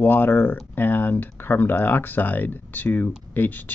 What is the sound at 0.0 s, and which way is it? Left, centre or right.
Speech, left.